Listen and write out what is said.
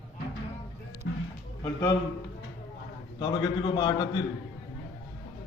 फलटण तालुक्यातील व महाराष्ट्रातील.